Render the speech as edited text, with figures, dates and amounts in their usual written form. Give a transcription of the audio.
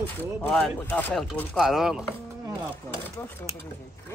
Vai botar ferro todo, caramba. Rapaz. Gostou pelo jeito.